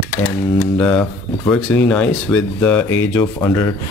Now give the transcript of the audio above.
And it works really nice with the age of under